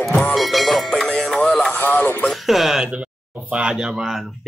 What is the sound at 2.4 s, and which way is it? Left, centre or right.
Speech, centre.